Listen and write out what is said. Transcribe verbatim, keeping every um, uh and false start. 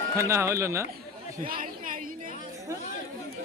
না, হইলো না।